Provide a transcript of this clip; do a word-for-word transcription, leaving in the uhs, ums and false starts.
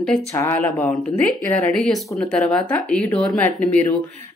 చాలా బాగుంటుంది. ఇలా రెడీ చేసుకున్న తర్వాత ఈ డోర్ మ్యాట్ని మీరు